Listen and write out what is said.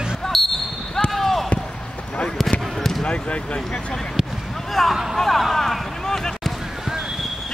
Graj, graj, graj, graj.